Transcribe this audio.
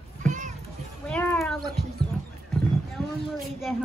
Where are all the people? No one will leave their home.